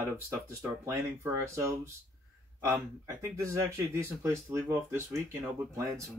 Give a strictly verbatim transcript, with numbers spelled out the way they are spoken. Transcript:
Of stuff to start planning for ourselves. Um, I think this is actually a decent place to leave off this week, you know, with plans.